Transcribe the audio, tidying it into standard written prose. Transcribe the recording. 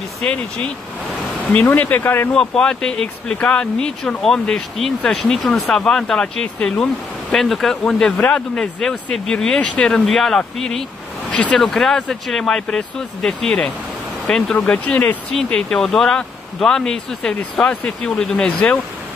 Bisericii, minune pe care nu o poate explica niciun om de știință și niciun savant al acestei lumi, pentru că unde vrea Dumnezeu se biruiește rânduiala firii și se lucrează cele mai presus de fire. Pentru rugăciunile Sfintei Teodora, Doamne Iisuse Hristoase, Fiul lui Dumnezeu,